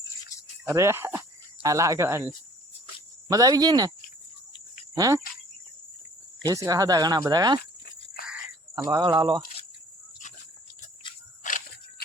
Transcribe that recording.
અરે હાલ આગળ હાલ. મજા આવી ગઈ ને? હે, હિસકા ખાધા ઘણા બધા. હા, હાલો આગળ હાલો.